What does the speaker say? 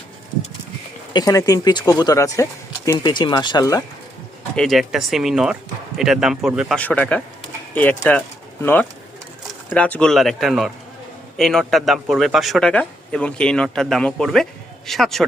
এখানে 3 পিস কবুতর আছে, 3 পিসই মাশাআল্লাহ। এই যে একটা সেমি নর, এটার দাম পড়বে 500 টাকা। এই একটা নর, রাজগোল্লার একটা নর, এই নটটার দাম পড়বে 500 টাকা এবং কি এই নটটার দামও পড়বে 700।